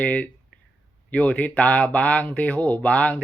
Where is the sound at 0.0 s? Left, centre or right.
Left.